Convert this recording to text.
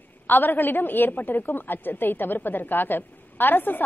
அவர்களிடம் ஏற்பட்டிருக்கும் அச்சத்தை தவிர்ப்பதற்காக அரசு.